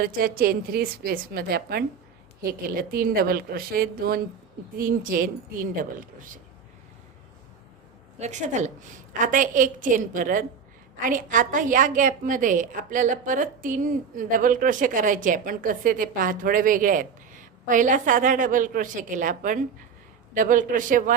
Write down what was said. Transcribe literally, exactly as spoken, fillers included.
च्या chain three स्पेसमध्ये आपण हे केलं, तीन डबल क्रोशे, दोन, तीन चेन, तीन डबल क्रोशे. लक्षात आलं? आता एक चेन परत आणि आता या गॅपमध्ये आपल्याला परत तीन डबल क्रोशे करायचे आहे, पण कसे ते पहा, थोडे वेगळे आहेत. पहिला साधा डबल क्रोशे केला आपण, double crochet one.